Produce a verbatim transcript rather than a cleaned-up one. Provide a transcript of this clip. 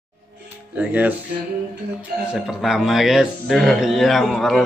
Ya guys, saya pertama guys, duh yang baru.